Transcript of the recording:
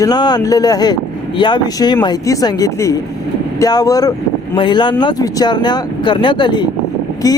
योजना आणलेल्या आहेत याविषयी माहिती सांगितली. त्यावर महिलांनाच विचारणा करण्यात आली की.